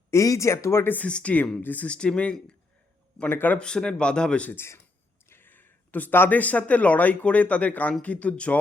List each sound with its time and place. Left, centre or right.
0.1 s speech: left
1.0 s speech: left
1.9 s speech: centre
3.3 s speech: left
3.6 s speech: centre
4.5 s speech: left
5.3 s a sound: left
6.1 s speech: left
6.4 s speech: left